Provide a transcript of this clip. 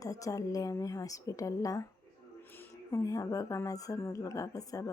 आता चालले आम्ही हॉस्पिटलला. आणि हा बघा माझा मुलगा कसा.